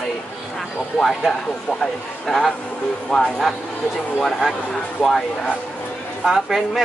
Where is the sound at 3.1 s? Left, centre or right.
Centre.